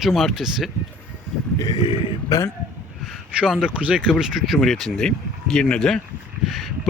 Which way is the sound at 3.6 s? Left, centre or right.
Centre.